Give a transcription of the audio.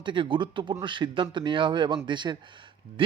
থেকে গুরুত্বপূর্ণ সিদ্ধান্ত নেওয়া হবে এবং দেশের দিক।